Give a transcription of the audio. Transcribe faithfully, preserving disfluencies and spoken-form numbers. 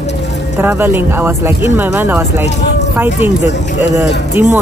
Traveling, I was like, in my mind, I was like fighting the, uh, the demon.